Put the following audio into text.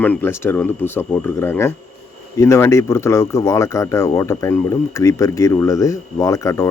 Cluster வந்து புதுசாக போட்டிருக்கிறாங்க. இந்த வண்டியை பொறுத்தளவுக்கு வாழைக்காட்டை ஓட்ட பயன்படும். க்ரீப்பர் கீர் உள்ளது. வாழைக்காட்டை.